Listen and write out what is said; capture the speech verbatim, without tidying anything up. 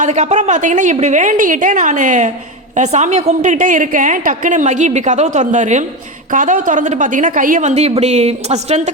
அதுக்கப்புறம் பார்த்தீங்கன்னா இப்படி வேண்டிக்கிட்டே நான் சாமியை கும்பிட்டுக்கிட்டே இருக்கேன். டக்குன்னு மகி இப்படி கதவை திறந்தாரு. கதவை திறந்துட்டு பார்த்தீங்கன்னா கையை வந்து இப்படி ஸ்ட்ரென்த்.